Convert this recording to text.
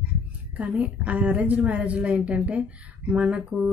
కానీ ఆ అరేంజ్డ్ మ్యారేజ్లో ఏంటంటే మనకు.